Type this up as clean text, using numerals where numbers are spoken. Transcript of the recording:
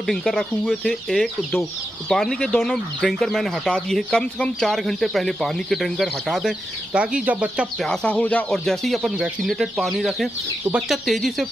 Drinker रखे हुए थे, 1 2, तो पानी के दोनों ड्रिंकर मैंने हटा दिए हैं। कम से कम 4 घंटे पहले पानी के ड्रिंकर हटा दें, ताकि जब बच्चा प्यासा हो जाए और जैसे ही अपन वैक्सीनेटेड पानी रखें तो बच्चा तेज़ी से